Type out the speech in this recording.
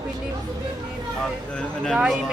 Birliğimizi Abi, önemli daim. olan.